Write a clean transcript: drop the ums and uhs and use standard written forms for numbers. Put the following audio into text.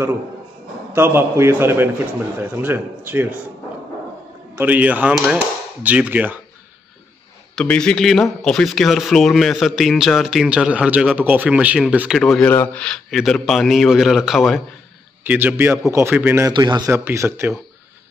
करो तब आपको ये सारे बेनिफिट्स मिलते हैं, समझे? चीयर्स। और यहाँ मैं जीत गया। तो बेसिकली ना ऑफिस के हर फ्लोर में ऐसा तीन चार हर जगह पे coffee machine, biscuit वगैरह, इधर पानी वगैरह रखा हुआ है कि जब भी आपको कॉफ़ी पीना है तो यहाँ से आप पी सकते हो।